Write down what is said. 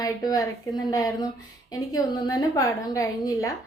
ആയിട്ട് വരയ്ക്കുന്നുണ്ടായിരുന്നു. എനിക്ക് ഒന്നും തന്നെ പാടാൻ കഴിഞ്ഞില്ല.